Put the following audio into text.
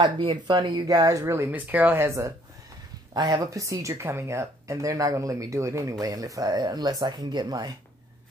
Being funny, you guys. Really, Miss Carol I have a procedure coming up, and they're not going to let me do it anyway unless I can get my